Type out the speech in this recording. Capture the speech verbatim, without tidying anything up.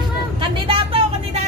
Kandidato, kandidato.